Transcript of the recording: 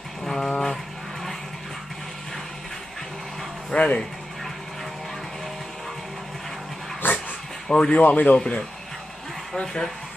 Ready. Or do you want me to open it? I don't care.